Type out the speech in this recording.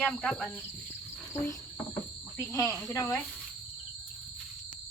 ยมกับอัน อุ้ย พริกแห้งพี่น้องเอ้ย